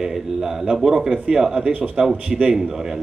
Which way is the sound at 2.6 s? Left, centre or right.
Centre.